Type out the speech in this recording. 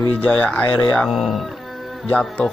Sriwijaya Air yang jatuh.